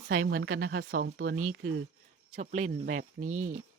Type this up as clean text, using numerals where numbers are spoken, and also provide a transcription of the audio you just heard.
ใสเหมือนกันนะคะสองตัวนี้คือชอบเล่นแบบนี้